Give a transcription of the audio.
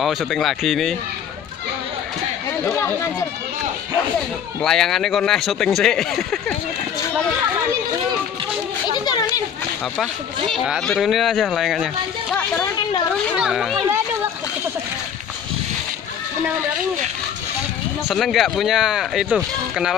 Mau syuting lagi ini. Layangannya kok naik syuting sih. Itu turunin. Apa? Nah, turunin aja layangannya. Turunin, turunin. Nah. Benang berapa ini? Seneng nggak punya itu kenal?